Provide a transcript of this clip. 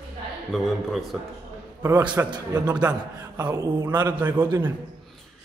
Da budem prvak sveta. Prvak sveta, jednog dana. A u narednoj godini?